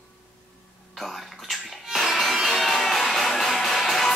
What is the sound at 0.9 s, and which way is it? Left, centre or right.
Speech, centre.